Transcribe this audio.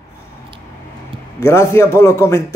Gracias polo comentario.